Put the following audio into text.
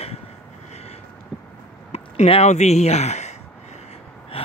Now the